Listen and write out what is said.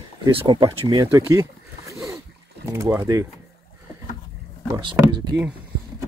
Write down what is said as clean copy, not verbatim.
Esse compartimento aqui, guardei umas coisas aqui.